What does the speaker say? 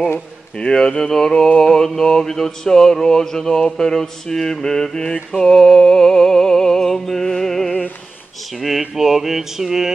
єдинородного від Отця родженого перед всіми віками, світло від світла.